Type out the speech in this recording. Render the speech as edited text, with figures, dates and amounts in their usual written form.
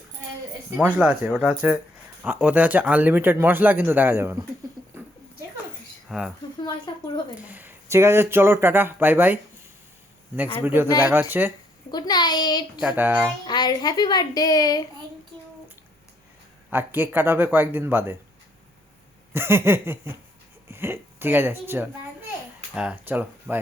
মশলা আছে, ওটা হচ্ছে ওতে আছে আনলিমিটেড মশলা, কিন্তু দেখা যাবে না। হ্যাঁ। মশলা পুরোবে না। ঠিক আছে, চলো tata, bye bye. Next ভিডিওতে দেখা হচ্ছে। Good night. Tata. R happy birthday. Thank you. R cake কাটা হবে কয়েকদিন বাদে। ঠিক আছে, চল। হ্যাঁ, চলো, বাই।